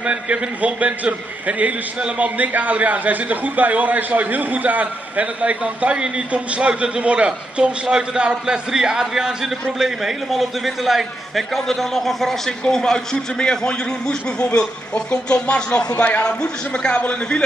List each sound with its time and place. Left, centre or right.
0.0 s a man's voice: right
5.9 s a man's voice: right; by 17.4 s left